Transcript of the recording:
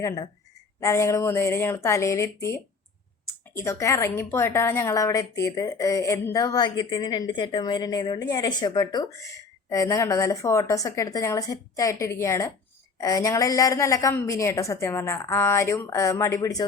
കണ്ടോ, ഞങ്ങൾ മൂന്നുപേര് ഞങ്ങൾ തലയിലെത്തി. ഇതൊക്കെ ഇറങ്ങിപ്പോയിട്ടാണ് ഞങ്ങൾ അവിടെ എത്തിയത്. എന്താ ഭാഗ്യത്തിന് രണ്ട് ചേട്ടന്മാരുണ്ടായതുകൊണ്ട് ഞാൻ രക്ഷപ്പെട്ടു. എന്നാ കണ്ടോ, നല്ല ഫോട്ടോസൊക്കെ എടുത്ത് ഞങ്ങൾ സെറ്റായിട്ടിരിക്കുകയാണ്. ഞങ്ങളെല്ലാവരും നല്ല കമ്പനി കേട്ടോ. സത്യം പറഞ്ഞാൽ ആരും മടി പിടിച്ചോ.